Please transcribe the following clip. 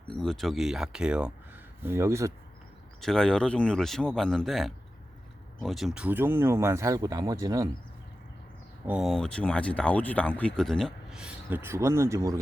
저기 약해요. 여기서 제가 여러 종류를 심어 봤는데 지금 두 종류만 살고 나머지는 지금 아직 나오지도 않고 있거든요. 죽었는지 모르겠.